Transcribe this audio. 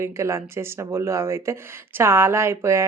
ఇంకా లంచ్ చేసిన బోళ్ళు అవైతే చాలా అయిపోయాయి.